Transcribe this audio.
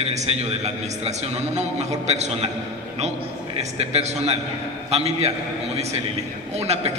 El sello de la administración, no, mejor personal, ¿no? Personal, familiar, como dice Lili. Una pequeña.